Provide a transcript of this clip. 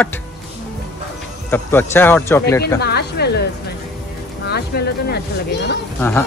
तब तो अच्छा है हॉट चॉकलेट का। मार्शमेलो है इसमें, मार्शमेलो तो नहीं अच्छा लगेगा ना? हाँ।